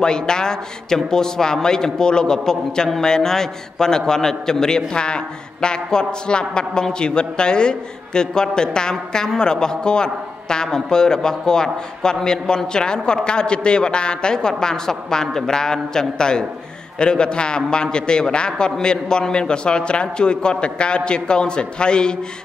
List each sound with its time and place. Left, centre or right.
0.0 s a man's voice: centre